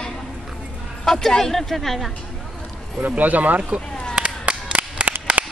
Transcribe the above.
Ok. Tu fai proprio caga. Un applauso a Marco.